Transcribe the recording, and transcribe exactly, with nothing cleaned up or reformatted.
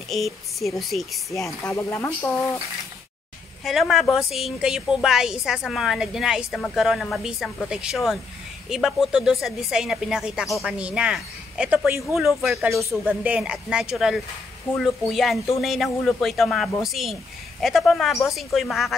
eight zero six. Yan, tawag lamang po. Hello mga bossing, kayo po ba ay isa sa mga nagnanais na magkaroon ng mabisang proteksyon? Iba po to do sa design na pinakita ko kanina. Ito po ay hulo for kalusugan din at natural hulo po yan. Tunay na hulo po ito mga bossing. Ito po mga bossing ko ay makaka